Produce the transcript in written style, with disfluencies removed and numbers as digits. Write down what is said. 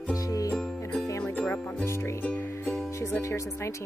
She and her family grew up on the street. She's lived here since